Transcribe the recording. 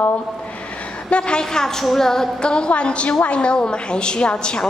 那牌卡除了更换之外呢，我们还需要强。